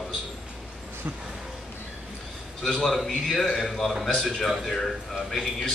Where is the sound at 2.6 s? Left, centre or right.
Centre.